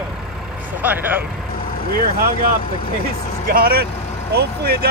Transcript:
Slide out. We are hung up. The case has got it. Hopefully it